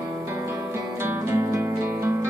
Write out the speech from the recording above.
(no speech)